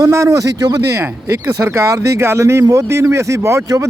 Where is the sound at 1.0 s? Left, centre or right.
Right.